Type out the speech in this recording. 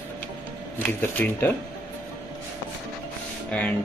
This is the printer, and